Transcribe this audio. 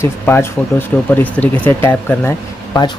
सिर्फ 5 फ़ोटोज़ के ऊपर इस तरीके से टैप करना है। 5।